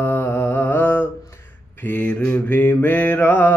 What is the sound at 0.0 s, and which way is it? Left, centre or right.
Mantra, left.